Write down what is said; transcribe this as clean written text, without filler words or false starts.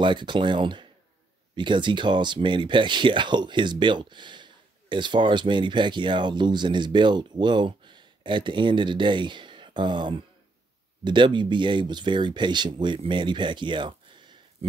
Like a clown because he cost Manny Pacquiao his belt. As far as Manny Pacquiao losing his belt, well, at the end of the day, the WBA was very patient with Manny Pacquiao.